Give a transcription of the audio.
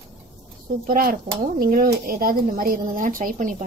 சூப்பராக இருக்கும். நீங்களும் ஏதாவது இந்த மாதிரி இருந்ததுன்னா ட்ரை பண்ணி பாருங்க.